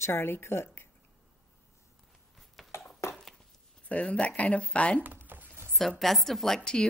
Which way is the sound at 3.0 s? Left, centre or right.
Left.